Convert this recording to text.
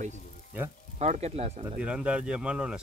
હે? ફળ કેટલા હશે? અત્યારે અંદાજે માનો ને.